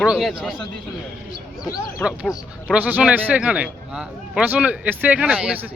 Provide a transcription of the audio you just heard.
প্রশাসন এসছে এখানে? হ্যাঁ। প্রশাসন এসছে এখানে? পুলিশ?